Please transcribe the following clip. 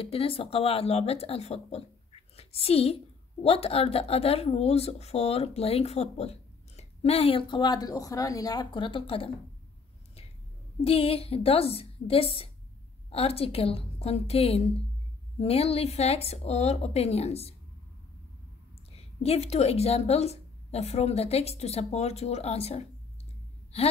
التنس وقواعد لعبة ال football. C. What are the other rules for playing football? ما هي القواعد الأخرى للعب كرة القدم؟ D. Does this article contain mainly facts or opinions? Give two examples from the text to support your answer.